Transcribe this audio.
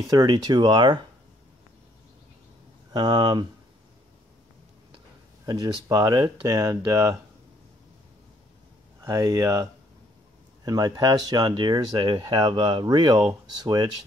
32R. I just bought it, and in my past John Deeres I have a Rio switch.